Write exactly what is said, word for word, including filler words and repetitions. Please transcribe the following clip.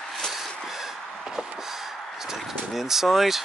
Let's take a look on the inside.